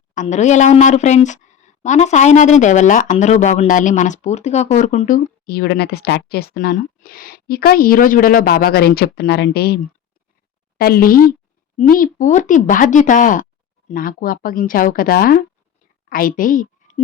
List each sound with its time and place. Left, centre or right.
0.1 s a woman's voice: left